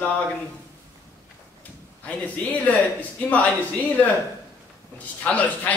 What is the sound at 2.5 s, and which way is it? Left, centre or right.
Speech, centre.